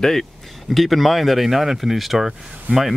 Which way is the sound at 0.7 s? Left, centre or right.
Centre.